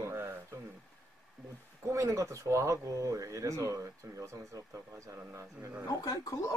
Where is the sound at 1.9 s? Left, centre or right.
Right.